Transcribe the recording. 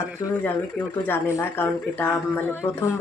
বাথরুমে যাবে কেউ তো জানে না, কারণ এটা মানে প্রথম।